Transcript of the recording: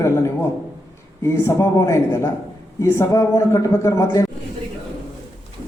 ಅಲ್ಲ ನೀವು ಈ ಸಭಾಭವನ ಏನಿದೆಲ್ಲ, ಈ ಸಭಾಭವನ ಕಟ್ಟಬೇಕಾದ್ರೆ ಮೊದಲೇನು?